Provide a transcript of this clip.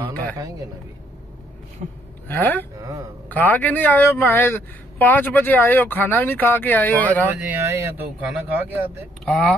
खाना खाएंगे ना अभी। हैं? हाँ। खा के नहीं आए हो? मैं 5 बजे आए हो, खाना भी नहीं खा के आए हो। 5 बजे आए हैं तो खाना खा के आते। हाँ।